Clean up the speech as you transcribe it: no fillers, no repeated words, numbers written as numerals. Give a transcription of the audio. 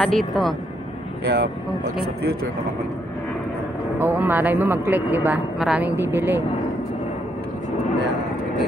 Dito. Kaya pag sa future makapag Oo, malay mo mag-click, di ba? Maraming bibili. Kaya.